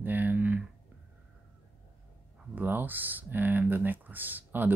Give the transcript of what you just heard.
Then blouse and the necklace. Oh, the